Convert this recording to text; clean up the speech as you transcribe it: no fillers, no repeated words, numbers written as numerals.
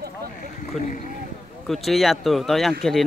Kuv Tswb Yaj tus tau yeej kiag li.